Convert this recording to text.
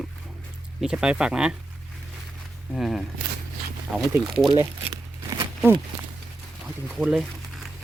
นี่แค่ปลายฝักนะ เอาให้ถึงโคนเลย เอาให้ถึงโคนเลย